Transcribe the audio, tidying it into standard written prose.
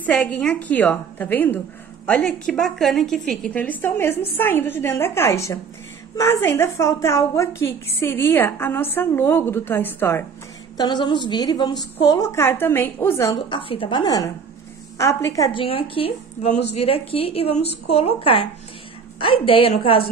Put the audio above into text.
Seguem aqui, ó, tá vendo? Olha que bacana que fica. Então, eles estão mesmo saindo de dentro da caixa. Mas ainda falta algo aqui, que seria a nossa logo do Toy Story. Então, nós vamos vir e vamos colocar também usando a fita banana. Aplicadinho aqui, vamos vir aqui e vamos colocar. A ideia, no caso,